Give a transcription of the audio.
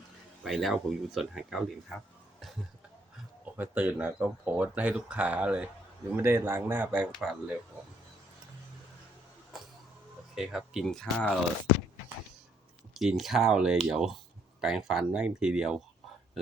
ไปแล้วผมอยู่สวนหาดเก้าเหรียญครับ โอ้ยตื่นมาก็โพสต์ให้ลูกค้าเลยยังไม่ได้ล้างหน้าแปรงฟันเลยผม โอเคครับ กินข้าว กินข้าวเลยเดี๋ยวแปรงฟันแม่งทีเดียว